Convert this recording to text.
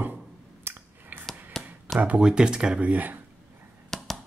Τώρα απογοητεύτηκα, ρε παιδιά.